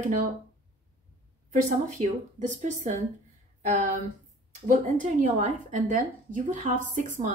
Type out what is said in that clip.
You know, for some of you, this person will enter in your life, and then you would have 6 months.